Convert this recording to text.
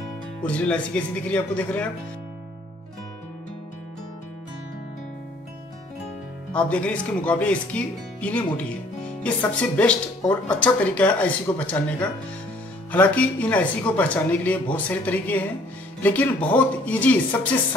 Original IC कैसी दिख रही है आपको, देख रहे हैं आप। आप देख रहे हैं इसके मुकाबले इसकी पीने मोटी है। ये सबसे बेस्ट और अच्छा तरीका है आईसी को पहचानने का। हालांकि इन आईसी को पहचानने के लिए बहुत सारे तरीके हैं, लेकिन बहुत इजी सबसे।